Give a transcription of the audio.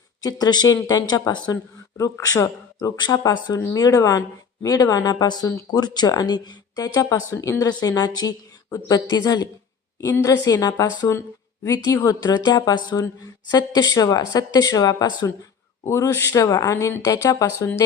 चित्रसेन, त्याच्यापासून ऋक्ष, ऋक्षापासून मीढवान, मीढवानापासून कूर्च आणि त्याच्यापासून इंद्रसेनाची उत्पत्ती झाली. इंद्रसेनापासून वीतिहोत्र, त्यापासून सत्यश्रवा, सत्यश्रवापासून उरुश्रवा आणि त्याच्यापासून.